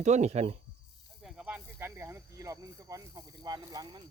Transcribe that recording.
ตัวนี้คันนี้ ตั้งแต่กับบ้านคือกันเดี๋ยวให้มันตีรอบนึงซะก่อนเฮาก็จังวานน้ำหลังมัน